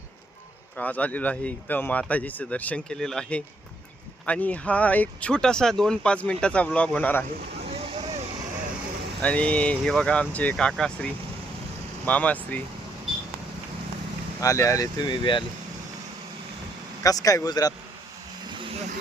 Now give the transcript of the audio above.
तर आज आलेलो आहे इथं, माताजीचं दर्शन केलेलं आहे आणि हा एक छोटासा 2-5 मिनिटाचा व्लॉग होणार आहे. आणि हे बघा, आमचे काकाश्री, मामाश्री आले आले, तुम्ही बी आले. कस काय गुजरात?